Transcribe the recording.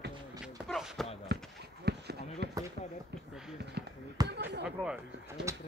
Bro! Da. A nego što je taj dečko što bio na Aj probaj, easy.